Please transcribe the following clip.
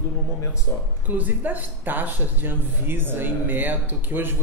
Num momento só. Inclusive das taxas de Anvisa e Inmetro, que hoje